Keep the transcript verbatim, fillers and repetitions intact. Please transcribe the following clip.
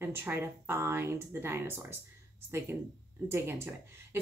and try to find the dinosaurs so they can dig into it. If